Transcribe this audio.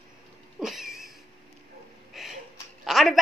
عارف.